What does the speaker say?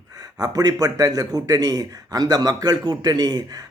அப்படிப்பட்ட இந்த கூட்டணி, அந்த மக்கள் கூட்டணி.